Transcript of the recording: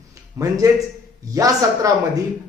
म्हणजेच या सत्रामध्ये.